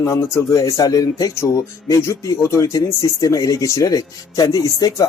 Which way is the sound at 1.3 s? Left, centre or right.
Left.